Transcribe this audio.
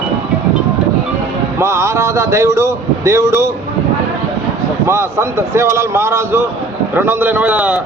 మా ఆరాధ దేవుడు మా సంత్ సేవాలాల్ మహారాజు 280.